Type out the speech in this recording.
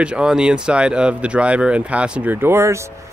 On the inside of the driver and passenger doors.